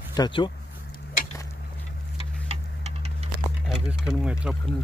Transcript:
Taciu? Ai vezi că nu mai trap, că nu.